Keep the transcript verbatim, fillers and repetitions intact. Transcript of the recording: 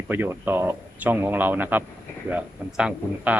ประโยชน์ต่อช่องของเรานะครับเผื่อมันสร้างคุณค่า